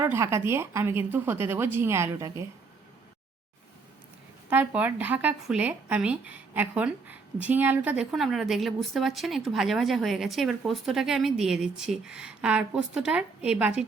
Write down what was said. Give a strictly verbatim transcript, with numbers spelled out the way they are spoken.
ঢাকা দিয়ে আমি কিন্তু হতে দেবো ঝিঙে আলুটাকে। তারপর ঢাকা খুলে আমি এখন ঝিঙে আলুটা দেখুন, আপনারা দেখলে বুঝতে পারছেন একটু ভাজা ভাজা হয়ে গেছে। এবার পোস্তটাকে আমি দিয়ে দিচ্ছি। আর পোস্তটার এই বাটি।